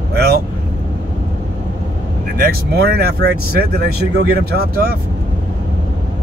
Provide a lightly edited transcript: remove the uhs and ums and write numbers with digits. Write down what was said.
Well, the next morning after I'd said that I should go get them topped off,